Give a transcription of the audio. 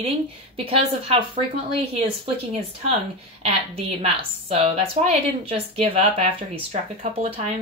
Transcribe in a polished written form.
Because of how frequently he is flicking his tongue at the mouse. So that's why I didn't just give up after he struck a couple of times.